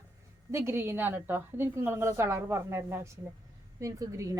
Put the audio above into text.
ഇത് ഗ്രീനാണ് കേട്ടോ. ഇതെനിക്ക് നിങ്ങൾ കളർ പറഞ്ഞു തരേണ്ട ആവശ്യമില്ല. ഇതെനിക്ക് ഗ്രീൻ.